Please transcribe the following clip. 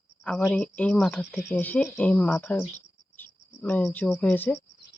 আবার এই মাথার থেকে এসে এই মাথার মানে যোগ হয়েছে।